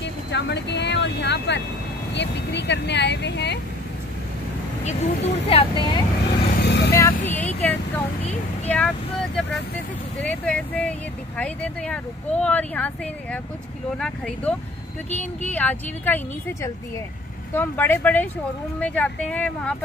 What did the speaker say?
ये कुचामन के हैं और यहाँ पर ये बिक्री करने आए हुए हैं। ये दूर दूर से आते हैं। तो मैं आपसे यही कहूँगी कि आप जब रास्ते से गुजरे तो ऐसे ये दिखाई दे तो यहाँ रुको और यहाँ से कुछ खिलौना खरीदो, क्योंकि इनकी आजीविका इन्हीं से चलती है। तो हम बड़े बड़े शोरूम में जाते हैं, वहाँ पर।